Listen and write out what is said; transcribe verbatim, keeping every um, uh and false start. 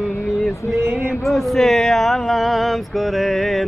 मिसलिम से आलम करे।